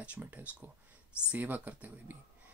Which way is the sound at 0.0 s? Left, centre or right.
Right.